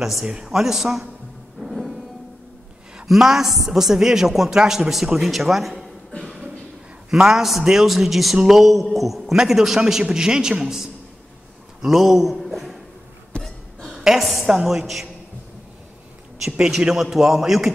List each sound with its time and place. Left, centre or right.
0.0 s a man's voice: centre
0.3 s a man's voice: centre
1.6 s music: centre
3.1 s a man's voice: centre
7.1 s a man's voice: centre
13.4 s a sound: centre
13.9 s a woman's voice: centre
16.4 s a man's voice: centre
16.7 s a man's voice: centre